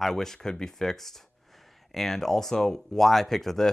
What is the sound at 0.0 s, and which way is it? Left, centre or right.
Speech, centre.